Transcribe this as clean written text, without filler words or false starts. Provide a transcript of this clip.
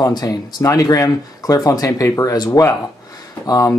It's 90 gram Clairefontaine paper as well.